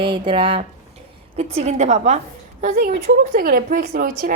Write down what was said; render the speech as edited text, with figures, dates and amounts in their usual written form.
얘들아. 그치? 근데 봐봐. 선생님이 초록색을 fx로 칠할.